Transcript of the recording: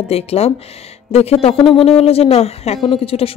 দেখলাম, দেখে তখনও মনে হলো যে না, এখনও কিছুটা।